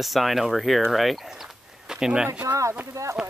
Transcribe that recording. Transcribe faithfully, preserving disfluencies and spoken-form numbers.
Sign over here, right? In Oh my God, look at that one.